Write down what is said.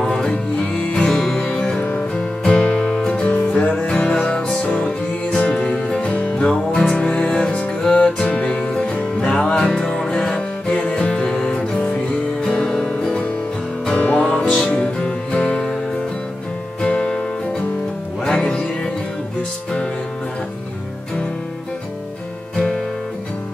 Wanna hear. I fell in love so easily. No one's been as good to me. Now I don't have anything to fear. I want you here, where I can hear you whisper in my ear.